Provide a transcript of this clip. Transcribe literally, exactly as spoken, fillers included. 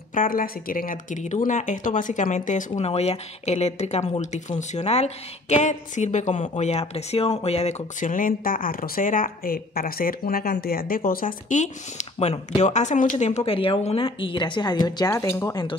Comprarla si quieren adquirir una. Esto básicamente es una olla eléctrica multifuncional que sirve como olla a presión, olla de cocción lenta, arrocera, eh, para hacer una cantidad de cosas. Y bueno, yo hace mucho tiempo quería una y gracias a Dios ya la tengo. Entonces